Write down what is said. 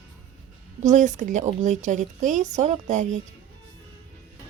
Блиск для обличчя рідкий 49.